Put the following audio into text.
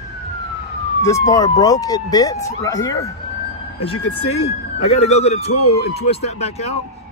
This bar broke, it bent right here. As you can see, I gotta go get a tool and twist that back out.